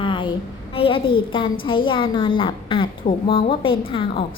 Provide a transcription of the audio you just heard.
ในอดีตการใช้ยานอนหลับอาจถูกมองว่าเป็นทางออก